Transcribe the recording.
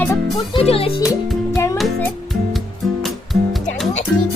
Adopt করতে চলেছি German chef. জানি না কি।